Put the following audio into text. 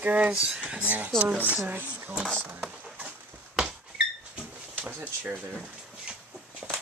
Guys, let's go inside. Go inside. Why is that chair there?